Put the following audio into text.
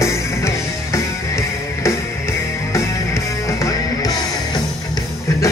No.